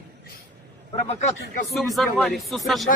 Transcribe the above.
Провокацию Все взорвали, все сожгли.